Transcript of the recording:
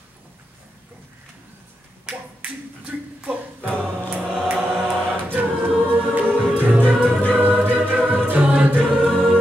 1, 2, 3, 4.